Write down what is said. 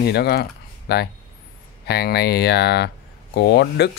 Thì nó có đây, hàng này của Đức.